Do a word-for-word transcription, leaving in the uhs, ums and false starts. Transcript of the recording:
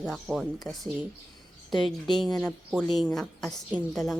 Akon kasi third day nga napulingak, as in talang.